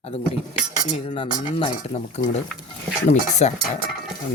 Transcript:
അതും കൂടി ഇട്ട് ഇനി ഇത് നന്നായിട്ട് നമുക്കിങ്ങോട്ട് ഒന്ന് മിക്സാക്കാം.